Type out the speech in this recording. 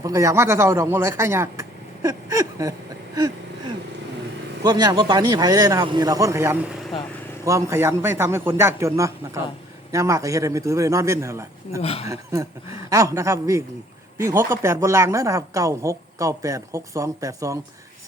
เพิ่นก็อยากมาแต่เช้าดอกบ่เลยค่ายาก ความยากว่าปานี่ไผเลยนะครับนี่เราคนขยัน ค่ะ ความขยันไม่ทำให้คนยากจนเนาะนะครับ ค่ะ ยากมากก็เฮ็ดให้ไม่ตุ้ยไปนอนเว้นนั่นแหละ เอ้านะครับ วิ่งวิ่ง6กับ8บนรางนะครับ96 98 62 82